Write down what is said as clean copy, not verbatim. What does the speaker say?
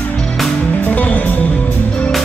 (no speech)